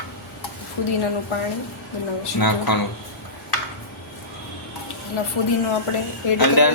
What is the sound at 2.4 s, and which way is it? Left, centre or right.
Speech, left.